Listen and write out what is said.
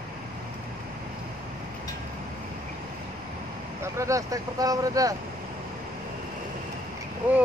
Nah, Brada, strike pertama, Brada.